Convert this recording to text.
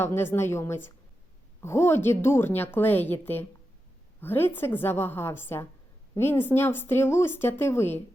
Незнайомець. Годі дурня клеїти. Грицик завагався. Він зняв стрілу з тятиви.